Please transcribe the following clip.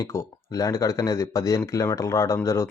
మీకు ల్యాండ్ కాడికి అనేది 15 కిలోమీటర్లు రావడం జరుగుతుంది.